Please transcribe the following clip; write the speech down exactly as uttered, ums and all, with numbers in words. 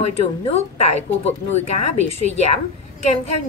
Môi trường nước tại khu vực nuôi cá bị suy giảm, kèm theo.